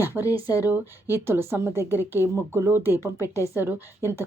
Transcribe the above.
ఎవరేశారు ఈ తులసమ్మ దగ్గరికి ముగ్గులు దీపం పెట్టేశారు? ఇంత.